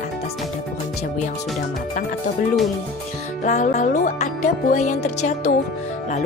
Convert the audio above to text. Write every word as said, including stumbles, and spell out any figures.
Atas ada pohon jambu yang sudah matang atau belum. Lalu, lalu ada buah yang terjatuh. Lalu